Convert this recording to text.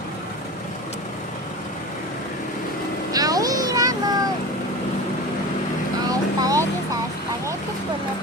Ahí vamos. A espagueti, spaghetti.